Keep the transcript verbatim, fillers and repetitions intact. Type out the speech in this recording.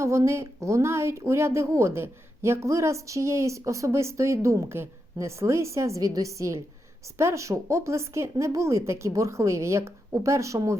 Вони лунають уряди-годи, як вираз чиєїсь особистої думки, неслися звідусіль. Спершу оплески не були такі бурхливі, як у першому.